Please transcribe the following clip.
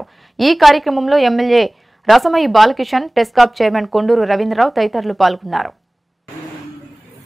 ఈ కార్యక్రమంలో MLA Rasamayi Balakishan, TESCAB chairman Konduru Ravindrarao తదితరులు పాల్గొన్నారు.